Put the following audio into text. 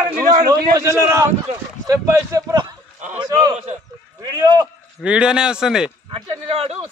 Step by step రా. వీడియోనే వస్తుంది. అంటే నిలవాడు.